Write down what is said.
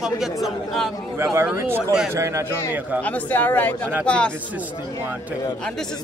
Come get some. We have a rich culture in Jamaica. I'm say all right, and I think the system want to take it. And this is.